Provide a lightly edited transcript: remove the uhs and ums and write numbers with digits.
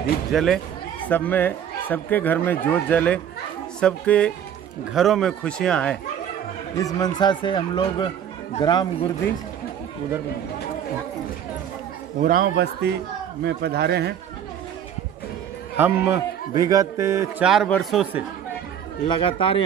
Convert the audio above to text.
दीप जले, सब में सबके घर में जोत जले, सबके घरों में खुशियां आए। इस मंशा से हम लोग ग्राम गुरदी उधर उरांव बस्ती में पधारे हैं। हम विगत 4 वर्षों से लगातार।